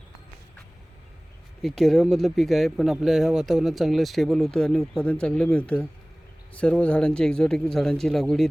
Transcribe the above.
हे केरळमधलं पीक आहे, पण आपल्या ह्या वातावरणात चांगलं स्टेबल होतं आणि उत्पादन चांगलं मिळतं. सर्व झाडांची, एक्झॉटिक झाडांची लागवडी.